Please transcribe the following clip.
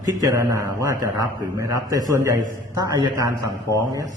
พิจารณาว่าจะรับหรือไม่รับ แต่ส่วนใหญ่ถ้าอัยการสั่งฟ้องเนี่ย